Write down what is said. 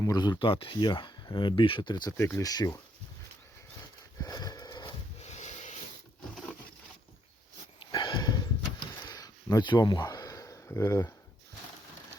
Результат є більше 30 кліщів. На цьому.